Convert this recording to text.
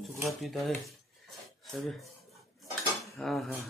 Chokra duita he. Sabi. Ha, ha.